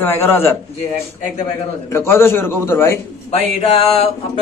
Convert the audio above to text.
11,000। জি, একদম 11,000। এটা কয় দশকের কবুতর ভাই? ভাই এটা।